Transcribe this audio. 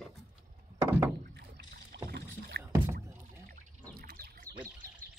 Out just a little bit. Good one.